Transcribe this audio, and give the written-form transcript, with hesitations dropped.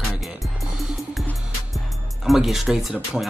Crackhead. I'm gonna get straight to the point.